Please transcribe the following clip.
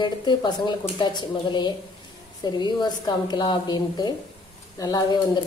எடுத்து பசங்களுக்கு கொடுத்தாச்சு முதலையே. சரி வியூவர்ஸ் காமிக்கலாம் அப்படின்ட்டு நல்லாவே வந்துருச்சு.